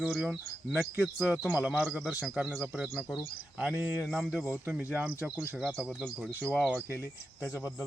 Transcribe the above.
येऊन नक्कीच तुम्हाला मार्गदर्शन करण्याचा प्रयत्न करू. आणि नामदेव भाऊ, तुम्ही जे आमच्या कृषी गाथाबद्दल थोडीशी वाहवा केली त्याच्याबद्दल.